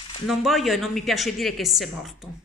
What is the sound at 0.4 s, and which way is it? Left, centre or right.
Speech, centre.